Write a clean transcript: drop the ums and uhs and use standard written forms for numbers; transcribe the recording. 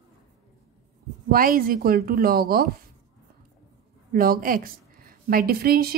Y is equal to log of log x. By differentiation.